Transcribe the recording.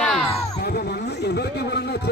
పాపం ఎవరికి కూడా.